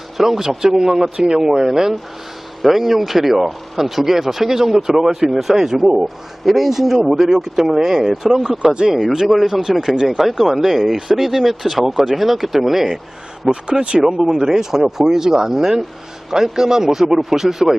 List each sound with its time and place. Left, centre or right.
0.2 s speech: centre
2.6 s speech: centre
8.7 s speech: right
9.3 s speech: centre
9.9 s speech: right
10.2 s speech: centre
13.5 s speech: right
14.2 s speech: centre